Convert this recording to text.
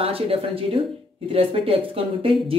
Partial differentiate with respect X కనుక్కుంటే.